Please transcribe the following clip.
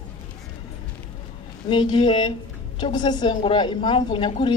Ni igihe cyo gusesengura impamvu nyakuri.